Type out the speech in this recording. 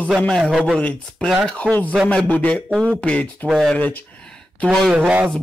Zeme hovoriť, z prachu zeme bude úpieť tvoja reč, tvoj hlas.